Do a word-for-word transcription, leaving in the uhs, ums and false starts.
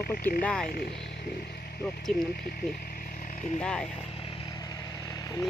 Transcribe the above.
ก็กินได้นี่นี่ลวกจิ้มน้ำพริกนี่ กินได้ค่ะ อันนี้